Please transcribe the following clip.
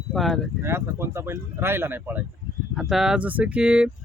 पाहिलं. नाही, असा कोणता बैल राहिला नाही पळायचा. आता जसं की.